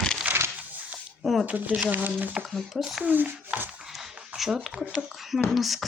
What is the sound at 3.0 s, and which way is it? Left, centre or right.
Speech, right.